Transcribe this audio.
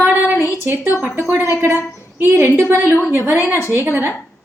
బాణాలని చేత్తో పట్టుకోవడం ఎక్కడా? ఈ రెండు పనులు ఎవరైనా చేయగలరా?